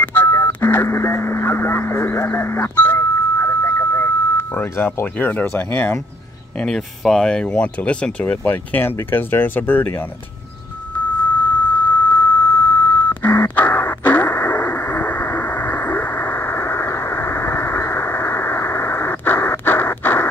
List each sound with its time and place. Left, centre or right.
0.0 s speech: left
6.6 s speech: centre; by 9.9 s left
11.7 s a sound: left